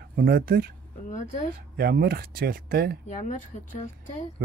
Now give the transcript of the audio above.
Өнөөдөр Өнөөдөр ямар хичээлтэй ямар хичээлтэй?